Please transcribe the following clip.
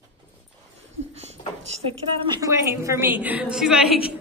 She's like, get out of my way for me. She's like.